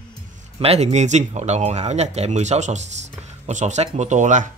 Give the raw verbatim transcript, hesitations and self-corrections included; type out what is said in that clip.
Máy thì nguyên zin, hoạt động hoàn hảo nha, chạy mười sáu sò con sò sắt Motorola.